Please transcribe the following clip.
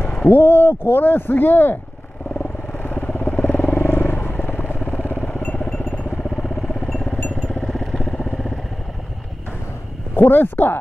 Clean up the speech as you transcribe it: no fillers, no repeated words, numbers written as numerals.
おお、これすげえ。これっすか。